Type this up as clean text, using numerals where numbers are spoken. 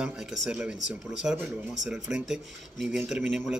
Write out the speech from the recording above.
Hay que hacer la bendición por los árboles, lo vamos a hacer al frente, ni bien terminemos la